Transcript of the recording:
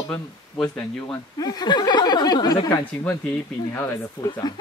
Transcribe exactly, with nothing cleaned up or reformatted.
Problem worse than you one。你的感情问题比你还要来的复杂。